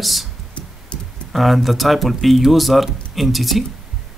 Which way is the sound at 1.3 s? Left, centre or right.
Centre.